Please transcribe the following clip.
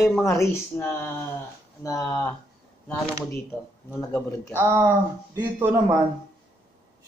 Yung mga race na ano mo dito nung nag-abroad ka? Dito naman,